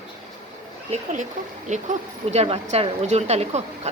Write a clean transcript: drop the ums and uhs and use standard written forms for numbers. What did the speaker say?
লেখো লেখো লেখো, পূজার বাচ্চার ওজনটা লেখো।